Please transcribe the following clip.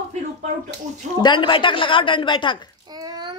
फिर ऊपर उछो। दंड बैठक लगाओ, दंड बैठक।